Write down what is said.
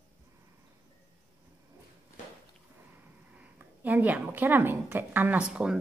E andiamo chiaramente a nascondere.